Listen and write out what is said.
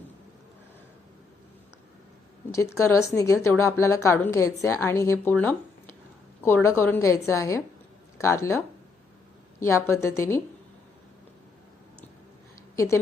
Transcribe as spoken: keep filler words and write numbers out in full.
जितकं रस निघेल तेवढं आपल्याला काढून घ्यायचं आहे आणि हे पूर्ण कोरडं करून घ्यायचं आहे कारलं या पद्धतीने. इथे.